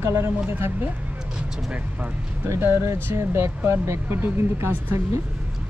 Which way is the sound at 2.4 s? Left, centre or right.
Right.